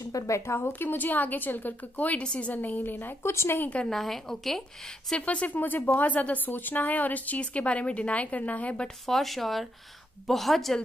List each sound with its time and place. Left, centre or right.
0.0 s speech: left
0.7 s a woman's voice: left
3.2 s speech: left
3.9 s a woman's voice: centre
5.1 s a woman's voice: left
5.6 s a woman's voice: left
9.0 s a woman's voice: centre